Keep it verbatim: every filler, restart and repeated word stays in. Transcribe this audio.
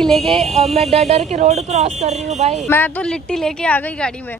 लेके और मैं डर डर के रोड क्रॉस कर रही हूँ भाई। मैं तो लिट्टी लेके आ गई गाड़ी में।